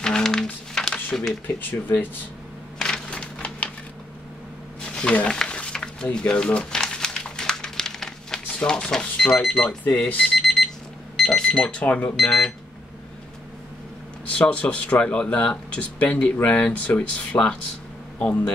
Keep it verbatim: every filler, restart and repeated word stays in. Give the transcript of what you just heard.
And there should be a picture of it. Yeah, there you go, look. It starts off straight like this. That's my time up now. Starts off straight like that. Just bend it round so it's flat on there.